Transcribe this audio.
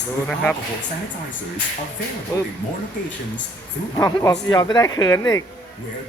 ดูนะครับ Alcohol sanitizers available in more locations throughout น้องบอกหยอดไม่ได้เขินอีก Wear